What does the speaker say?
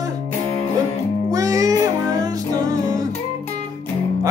But we were still.